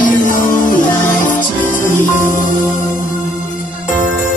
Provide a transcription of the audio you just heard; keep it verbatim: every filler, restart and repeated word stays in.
Long life to you.